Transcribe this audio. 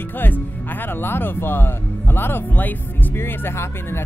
Because I had a lot of life experience that happened in that.